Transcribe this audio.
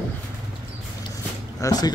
ऐसी।